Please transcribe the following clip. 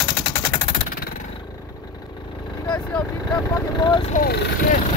You guys see how deep that fucking was? Holy shit.